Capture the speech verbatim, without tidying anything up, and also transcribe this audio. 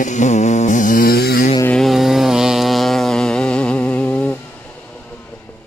(no speech)